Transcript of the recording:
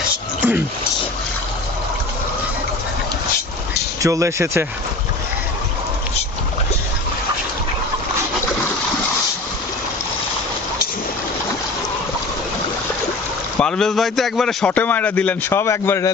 চলে এসেছে। পারভেজ ভাই তো একবারে শটে মাইরা দিলেন, সব একবারে।